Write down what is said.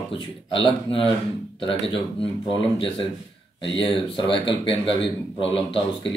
कुछ अलग तरह के जो प्रॉब्लम, जैसे ये सर्वाइकल पेन का भी प्रॉब्लम था, उसके लिए।